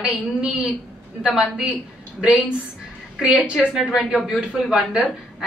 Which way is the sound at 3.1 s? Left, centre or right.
Centre.